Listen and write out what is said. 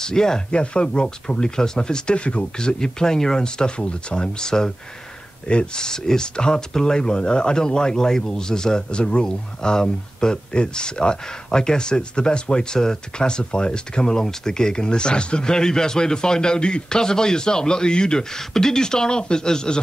Yeah, folk rock's probably close enough. It's difficult because you're playing your own stuff all the time, so it's hard to put a label on it. I don't like labels as a rule, but I guess it's the best way to classify it is to come along to the gig and listen. That's the very best way to find out. You classify yourself, luckily you do it. But did you start off as a